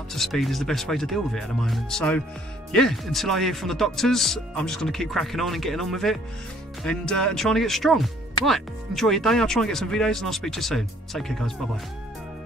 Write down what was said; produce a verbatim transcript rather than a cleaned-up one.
Up to speed is the best way to deal with it at the moment. So yeah, until I hear from the doctors, I'm just gonna keep cracking on and getting on with it and, uh, and trying to get strong. Right, enjoy your day. I'll try and get some videos and I'll speak to you soon. Take care, guys. Bye-bye.